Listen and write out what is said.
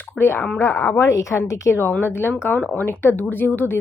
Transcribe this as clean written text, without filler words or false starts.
করে আমরা আবার এখান থেকে রওনা দিলাম, কারণ অনেকটা দূর যেহেতু।